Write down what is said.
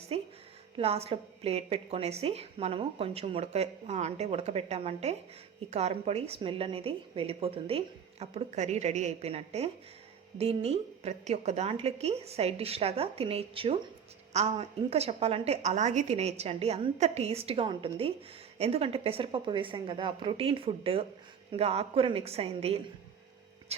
లాస్ట్లో ప్లేట్ పెట్టుకొనేసి మనము కొంచెం ఉడకబెట్టామంటే ఈ కారం పొడి స్మెల్ అనేది వెళ్ళిపోతుంది. అప్పుడు కర్రీ రెడీ అయిపోయినట్టే. దీన్ని ప్రతి ఒక్క దాంట్లోకి సైడ్ డిష్ లాగా తినేయచ్చు. ఇంకా చెప్పాలంటే అలాగే తినేయచ్చండి, అంత టేస్ట్గా ఉంటుంది. ఎందుకంటే పెసరపప్పు వేసాం కదా, ప్రోటీన్ ఫుడ్, ఇంకా ఆకుకూర మిక్స్ అయింది.